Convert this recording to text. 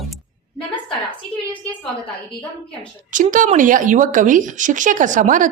ನಮಸ್ಕಾರ, ಸಿಟಿವಿ ನ್ಯೂಸ್ಗೆ ಸ್ವಾಗತ. ಇದೀಗ ಮುಖ್ಯಾಂಶ. ಚಿಂತಾಮಣಿಯ ಯುವ ಕವಿ, ಶಿಕ್ಷಕ ಸಮಾನ.